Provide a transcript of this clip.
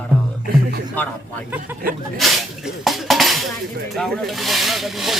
அடா பாவி. நான் உன்னை கட்டி போடு, கட்டி போடு.